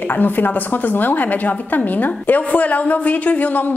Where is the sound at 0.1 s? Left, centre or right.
Left.